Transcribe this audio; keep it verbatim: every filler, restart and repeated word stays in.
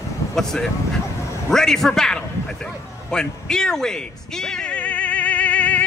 What's the... Ready for battle, I think. When earwigs. Ear.